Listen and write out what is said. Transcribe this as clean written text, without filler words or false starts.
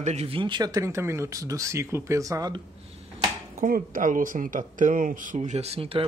De 20 a 30 minutos do ciclo pesado. Como a louça não tá tão suja assim, então eu